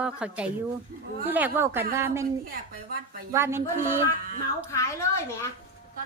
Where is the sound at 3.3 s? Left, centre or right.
Centre.